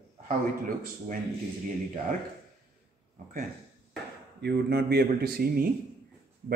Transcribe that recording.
How it looks when it is really dark. Okay, you would not be able to see me, but